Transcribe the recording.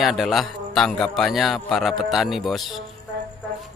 Adalah tanggapannya para petani, bos.